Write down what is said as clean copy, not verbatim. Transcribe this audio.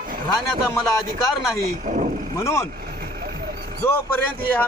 राहण्याचा मला अधिकार नाही. म्हणून जोपर्यंत हे.